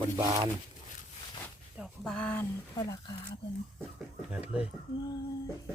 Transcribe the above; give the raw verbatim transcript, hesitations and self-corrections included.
บาน ดอกบานพอราคาเพิ่น งัดเลย อืม